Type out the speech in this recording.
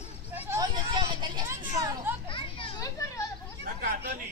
Coño, tío, que te lías tú solo. Saca, Toni.